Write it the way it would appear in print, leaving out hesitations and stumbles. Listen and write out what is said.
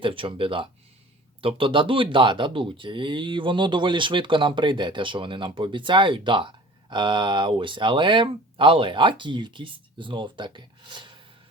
В чому біда? Тобто дадуть, да, дадуть. І воно доволі швидко нам прийде, те, що вони нам пообіцяють, да. Ось, але, а кількість, знов таки.